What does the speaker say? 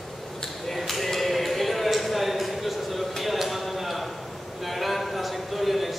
Él organiza el ciclo de Sociología, además de una gran trayectoria en el